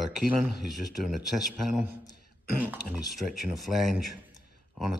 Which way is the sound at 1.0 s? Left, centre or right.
Centre.